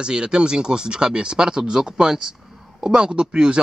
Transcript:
Traseira temos encosto de cabeça para todos os ocupantes. O banco do Prius é